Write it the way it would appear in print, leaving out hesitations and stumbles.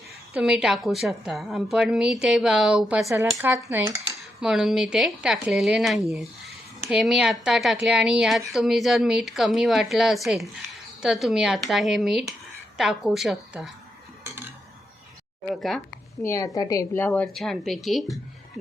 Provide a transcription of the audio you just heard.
तुम्ही टाकू शकता, पण मी ते उपासाला खात नाही म्हणून मी ते टाकलेले नाही आहेत. हे मी आत्ता टाकले आणि यात तुम्ही जर मीठ कमी वाटलं असेल तर तुम्ही आता हे मीठ टाकू शकता. बघा, मी आता टेबलावर छानपैकी.